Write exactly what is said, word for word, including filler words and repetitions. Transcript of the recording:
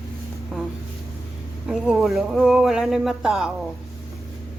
Ah. Ang ulo. Oh, wala na yung matao.